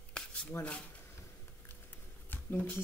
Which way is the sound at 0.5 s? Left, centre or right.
Left.